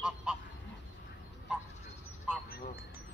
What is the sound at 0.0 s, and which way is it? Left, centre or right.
Goose, centre.